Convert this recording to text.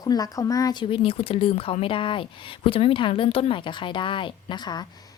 คุณรักเขามากชีวิตนี้คุณจะลืมเขาไม่ได้ คุณจะไม่มีทางเริ่มต้นใหม่กับใครได้นะคะ